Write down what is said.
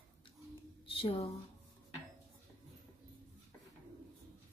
च।